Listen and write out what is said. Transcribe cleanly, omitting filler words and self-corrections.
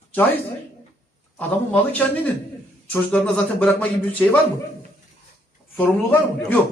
Caizdir. Adamın malı kendinin. Çocuklarına zaten bırakma gibi bir şey var mı? Sorumluluğu var mı? Yok.